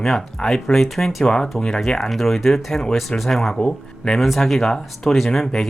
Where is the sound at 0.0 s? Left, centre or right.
Centre.